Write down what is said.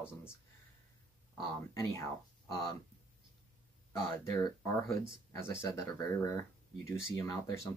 Anyhow, there are hoods, as I said, that are very rare. You do see them out there sometimes.